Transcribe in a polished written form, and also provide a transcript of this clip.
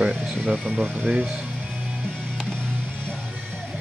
Right, let's just open both of these.